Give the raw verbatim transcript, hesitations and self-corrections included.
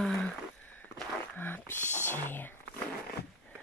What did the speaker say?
Вообще.